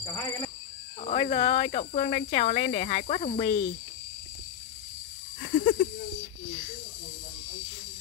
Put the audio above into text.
Ôi giời ơi, cậu Phương đang trèo lên để hái quất hồng bì.